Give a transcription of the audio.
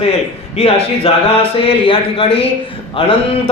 ही अशी जागा असेल या ठिकाणी अनंत.